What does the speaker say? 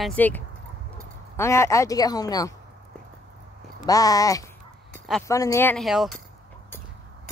And seek. I have to get home now. Bye. Have fun in the anthill.